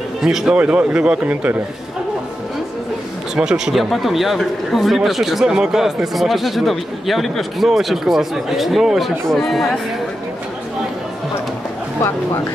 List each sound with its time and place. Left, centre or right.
0.2 s a man's voice: centre
0.6 s a man's voice: centre
3.3 s a man's voice: centre